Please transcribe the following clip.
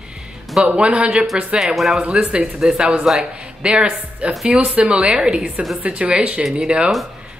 But 100%, when I was listening to this, I was like, there's a few similarities to the situation, you know?